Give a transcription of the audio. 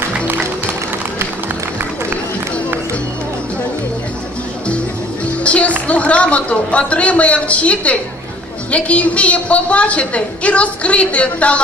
Чесну грамоту отримує вчитель, який вміє побачити і розкрити талант.